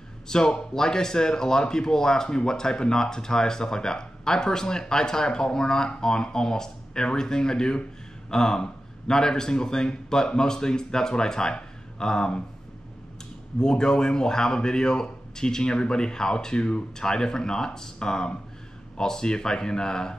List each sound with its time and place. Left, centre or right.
0.3 s speech: centre
13.6 s speech: centre